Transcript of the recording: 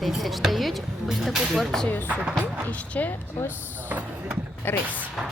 Тисяч дають ось таку порцію супу і ще ось рис.